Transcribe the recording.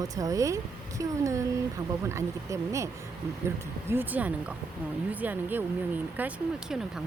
저의 키우는 방법은 아니기 때문에 이렇게 유지하는 거, 유지하는 게 운명이니까 식물 키우는 방법.